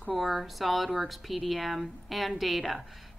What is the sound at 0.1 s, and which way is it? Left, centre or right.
Speech, centre.